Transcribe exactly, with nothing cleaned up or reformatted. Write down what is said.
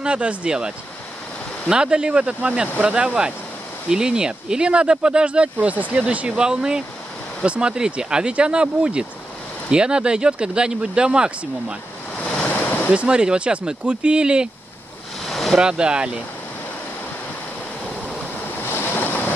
Надо сделать? Надо ли в этот момент продавать или нет? Или надо подождать просто следующей волны? Посмотрите, а ведь она будет. И она дойдет когда-нибудь до максимума. То есть, смотрите, вот сейчас мы купили, продали.